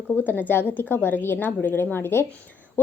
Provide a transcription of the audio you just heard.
ತನ್ನ ಜಾಗತಿಕ ವರದಿಯನ್ನು ಬಿಡುಗಡೆ ಮಾಡಿದೆ.